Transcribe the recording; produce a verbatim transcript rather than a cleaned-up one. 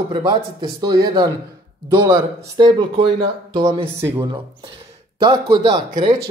Prebacite sto jedan dolar stablecoina, to vam je sigurno. Tako da krećemo.